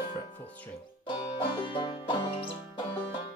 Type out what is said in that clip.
Fret, fourth string.